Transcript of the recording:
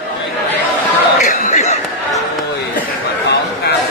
Ôi, bóng.